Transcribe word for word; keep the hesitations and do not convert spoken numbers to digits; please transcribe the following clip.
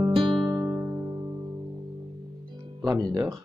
La mineur.